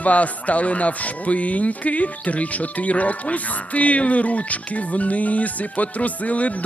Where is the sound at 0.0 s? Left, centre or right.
Left.